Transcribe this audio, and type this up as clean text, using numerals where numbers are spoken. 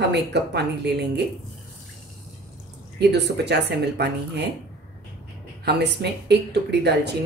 हम 1 कप पानी ले लेंगे। ये 250 ml पानी है। हम इसमें एक टुकड़ी दालचीनी।